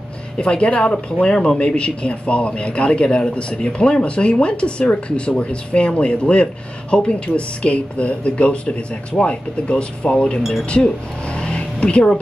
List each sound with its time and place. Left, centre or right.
0.4 s speech: left